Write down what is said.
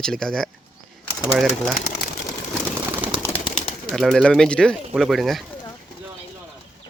மேய்ச்சலுக்காக. செம்ம அழகாக இருக்குங்களா? வேறு லெவல். எல்லாமே மேய்ஞ்சிட்டு உள்ளே போயிடுங்க.